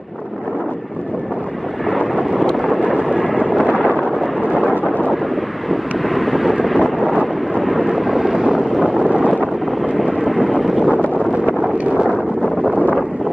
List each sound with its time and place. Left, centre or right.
2.5 s vehicle: centre
3.0 s vehicle: centre
5.1 s vehicle: centre
6.6 s wind noise: centre
7.9 s vehicle: centre
9.0 s wind noise: right
10.0 s vehicle: centre
10.6 s wind noise: centre